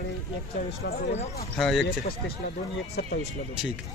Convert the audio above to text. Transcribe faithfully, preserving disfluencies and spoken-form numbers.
एक चाळीसला दोन. हा, एक एक पस्तीसला दोन, एक सत्तावीसला दोन. ठीक.